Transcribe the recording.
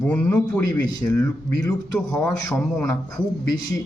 বন্য পরিবেশে বিলুপ্ত হওয়ার সম্ভাবনা খুব বেশি।